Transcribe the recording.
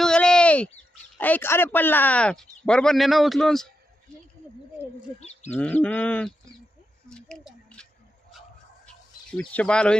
गेले. ऐक, अरे पडला. बरोबर ने ना उचलून. उच्च बाल होईल.